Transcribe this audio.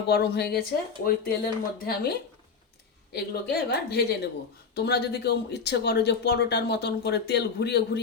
গরম হয়ে গেছে, ওই তেলের মধ্যে আমি এগুলোকে এবার ভেজে নেব। তোমরা যদি কেউ ইচ্ছে করো যে পরোটার মতন করে তেল ঘুরিয়ে ঘুরিয়ে।